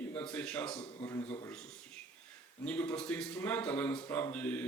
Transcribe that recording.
На цей час організовуєш зустріч. Ніби простий інструмент, але насправді.